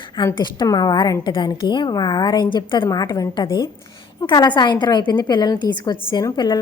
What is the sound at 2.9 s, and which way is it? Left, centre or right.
Speech, left.